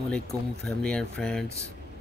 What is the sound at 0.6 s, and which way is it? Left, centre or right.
Speech, centre.